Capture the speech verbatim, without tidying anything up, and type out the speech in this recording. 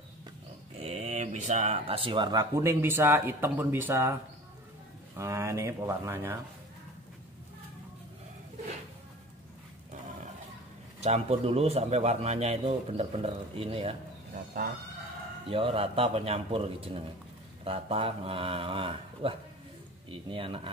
Oke, bisa kasih warna kuning bisa, hitam pun bisa. Nah, ini pewarnanya. Nah, campur dulu sampai warnanya itu bener-bener ini ya, rata. Ya, rata penyampur gitu jenenge. Rata. Nah, wah, ini anak.